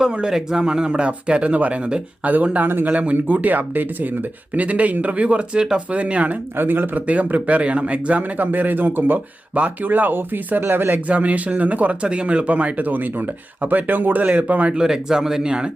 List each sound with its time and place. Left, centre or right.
0.1 s speech: right
1.5 s speech: right
2.6 s speech: right
2.9 s speech: right
6.6 s speech: right
7.1 s speech: right
9.6 s speech: right
9.9 s speech: right
10.9 s speech: right
14.7 s speech: centre